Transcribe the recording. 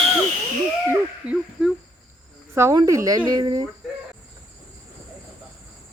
Sound ഇല്ല അല്ലേ ഇതിന്?